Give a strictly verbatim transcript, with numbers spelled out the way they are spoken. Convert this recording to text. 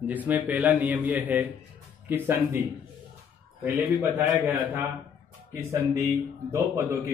जिसमें पहला नियम यह है कि संधि, पहले भी बताया गया था कि संधि दो पदों के।